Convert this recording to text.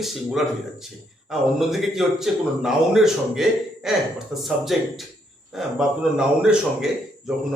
Singular হয়ে যাচ্ছে। আর অন্যদিকে কি হচ্ছে, কোনো নাউনের সঙ্গে, হ্যাঁ, অর্থাৎ সাবজেক্ট, হ্যাঁ, বা কোনো নাউনের সঙ্গে যখন